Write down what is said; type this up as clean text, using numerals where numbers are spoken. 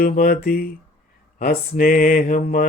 മതി, ആ സ്നേഹം.